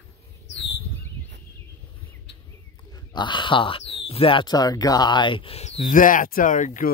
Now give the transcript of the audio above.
Aha, that's our guy. That's our good.